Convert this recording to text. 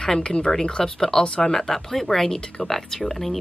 Time converting clips, but also I'm at that point where I need to go back through and I need